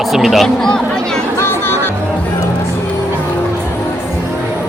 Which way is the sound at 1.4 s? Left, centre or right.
Left.